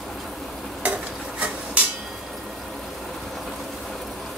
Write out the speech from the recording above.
(no speech)